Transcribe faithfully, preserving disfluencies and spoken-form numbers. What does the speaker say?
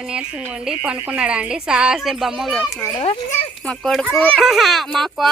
నీరసంగా ఉండి పనుకున్నాడు అండి. సాహసం బొమ్మలు చూస్తున్నాడు మా కొడుకు. మా.